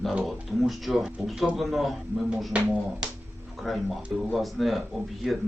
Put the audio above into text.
Народ, тому що обособлено ми можемо вкрай мало. Власне, об'єднано.